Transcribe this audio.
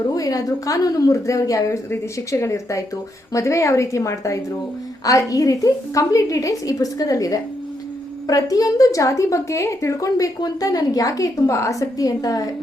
ಏನಾದರೂ ಕಾನೂನು ಮುರಿದ್ರೆ ಅವ್ರಿಗೆ ಯಾವ್ಯಾವ ರೀತಿ ಶಿಕ್ಷೆಗಳಿರ್ತಾ ಇತ್ತು, ಮದುವೆ ಯಾವ ರೀತಿ ಮಾಡ್ತಾ ಇದ್ರು, ಈ ರೀತಿ ಕಂಪ್ಲೀಟ್ ಡೀಟೇಲ್ಸ್ ಈ ಪುಸ್ತಕದಲ್ಲಿದೆ. ಪ್ರತಿಯೊಂದು ಜಾತಿ ಬಗ್ಗೆ ತಿಳ್ಕೊಳ್ಬೇಕು ಅಂತ ನನಗೆ ಯಾಕೆ ತುಂಬಾ ಆಸಕ್ತಿ ಅಂತ.